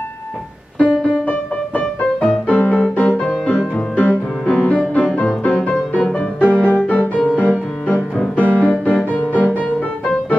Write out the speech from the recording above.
(no speech)